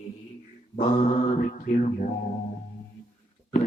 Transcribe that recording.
ബാറയ്ക്കുമോ.